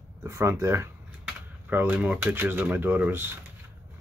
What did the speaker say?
The front there. Probably more pictures that my daughter was.